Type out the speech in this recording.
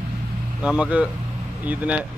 നമുക്ക് ഇതിനെ